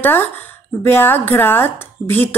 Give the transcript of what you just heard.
ব্যাঘ্রাত ভীত।